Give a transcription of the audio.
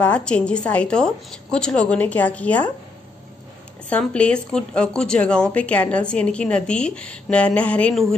बाद चेंजेस आई तो कुछ लोगों ने क्या किया, सम प्लेस कुछ जगहों पे कैनल्स यानी कि नदी, नहरें,